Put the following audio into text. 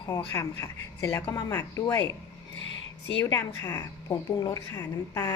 พอคำค่ะ เสร็จแล้วก็มาหมักด้วย ซีอิ๊วดำค่ะ ผงปรุงรสค่ะ น้ำตา